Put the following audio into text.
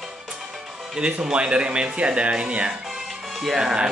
Jadi semua yang dari MNC ada ini ya. Ya,